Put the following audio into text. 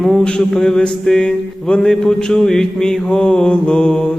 Мушу привести, вони почують мій голос.